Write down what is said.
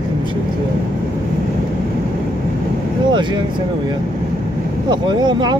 مشيت ايوا جينا أنا وياه أخويا مع.